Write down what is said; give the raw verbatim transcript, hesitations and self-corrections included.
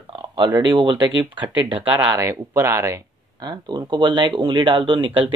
Already वो बोलता है कि खट्टे डकार आ रहे हैं, ऊपर आ रहे हैं, हाँ, तो उनको बोलना है कि उंगली डाल दो, निकलते।